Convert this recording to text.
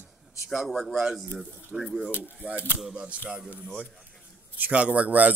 Chicago Rocket Riders is a three-wheel riding club out of Chicago, Illinois. Chicago Rocket Riders.